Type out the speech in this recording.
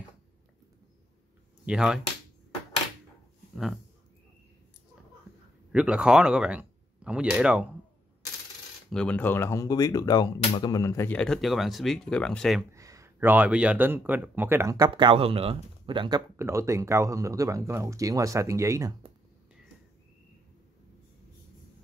Vậy thôi. Đó. Rất là khó rồi các bạn, không có dễ đâu, người bình thường là không có biết được đâu, nhưng mà cái mình phải giải thích cho các bạn biết, cho các bạn xem. Rồi bây giờ đến một cái đẳng cấp cao hơn nữa, cái đẳng cấp, cái đổi tiền cao hơn nữa, các bạn chuyển qua xài tiền giấy nè.